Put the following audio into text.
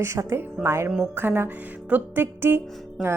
সাথে মায়ের মুখখানা প্রত্যেকটি।